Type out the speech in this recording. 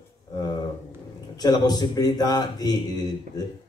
C'è la possibilità di